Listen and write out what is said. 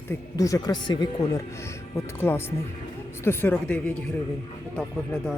Дуже красивий колір. От класний. 149 гривень. Отак виглядає.